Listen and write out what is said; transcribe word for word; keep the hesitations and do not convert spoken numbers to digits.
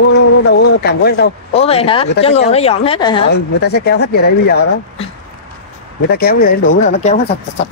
Đâu có càn quét đâu. Ủa vậy hả? Cho người nó dọn hết rồi hả? Ừ, người ta sẽ kéo hết về đây bây giờ đó. Người ta kéo về đây đủ là nó kéo hết sạch sạch.